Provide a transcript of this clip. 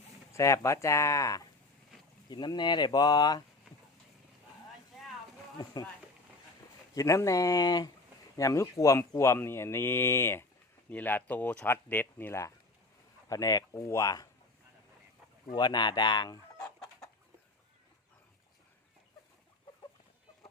แซ่บบ่จ้า กินน้ำแน่ได้บ่ กินน้ำแน่ ยำยุกวมกวมนี่ นี่ล่ะโตช็อตเด็ดนี่ล่ะ แผนกอัว อัวหน้าด่าง